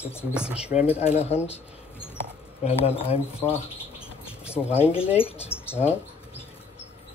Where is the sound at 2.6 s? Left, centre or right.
Left.